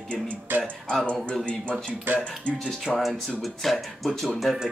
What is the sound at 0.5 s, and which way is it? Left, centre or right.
Speech, right.